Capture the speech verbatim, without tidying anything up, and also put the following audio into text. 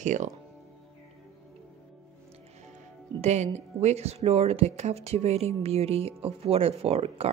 Hill. Then we explored the captivating beauty of Waterford Gardens.